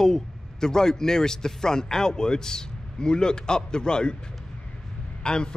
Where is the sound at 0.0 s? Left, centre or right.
Centre.